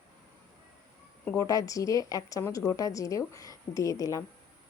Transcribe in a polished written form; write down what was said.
গোটা জিরে, 1 চামচ গোটা জিরেও দিয়ে দিলাম।